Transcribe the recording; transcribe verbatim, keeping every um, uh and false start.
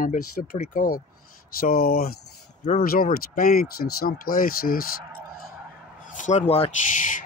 But it's still pretty cold. So the river's over its banks in some places. Flood watch.